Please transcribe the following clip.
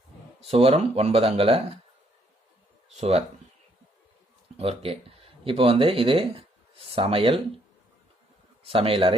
சுவரும் 9 அங்குல சுவர். ஓகே, இப்போ வந்து இது சமையல் அறை.